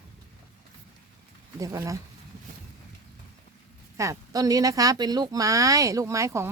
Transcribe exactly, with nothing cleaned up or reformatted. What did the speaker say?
เดี๋ยวก่อนนะ ค่ะ ต้นนี้นะคะเป็นลูกไม้ลูกไม้ของ